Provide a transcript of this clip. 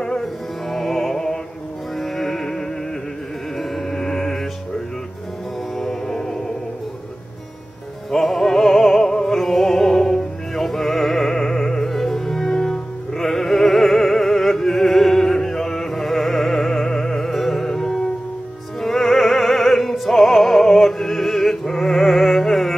Languisce il cor. Caro mio ben, credimi almen, senza di te.